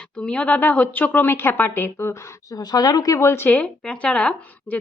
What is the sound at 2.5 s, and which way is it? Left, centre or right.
Speech, left.